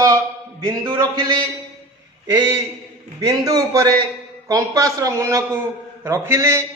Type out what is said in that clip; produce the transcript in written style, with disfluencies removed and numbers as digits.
ବିନ୍ଦୁ ରଖିଲି। ଏଇ ବିନ୍ଦୁ ଉପରେ କମ୍ପାସର ମୁନକୁ ରଖିଲି।